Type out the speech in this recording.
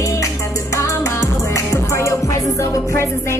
Have to find my way. Prefer your presence over presents, ain't.